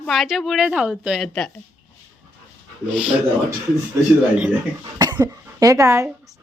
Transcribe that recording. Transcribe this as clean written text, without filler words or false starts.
माझ्या पुढे धावतोय आता. लवकर वाटत तशीच राहिली आहे. हे काय?